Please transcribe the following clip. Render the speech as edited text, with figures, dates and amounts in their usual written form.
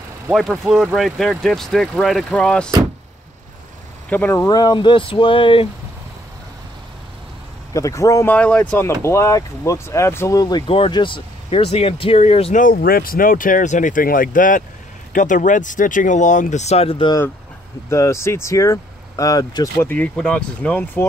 Wiper fluid right there, dipstick right across. Coming around this way. Got the chrome highlights on the black. Looks absolutely gorgeous. Here's the interiors. No rips, no tears, anything like that. Got the red stitching along the side of the seats here. Just what the Equinox is known for.